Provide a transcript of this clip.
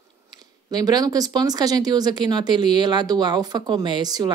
Lembrando que os panos que a gente usa aqui no ateliê, lá do Alfa Comércio, lá